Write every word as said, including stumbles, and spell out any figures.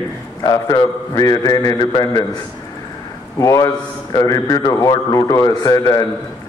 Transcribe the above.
After we attained independence was a repeat of what Pluto has said, and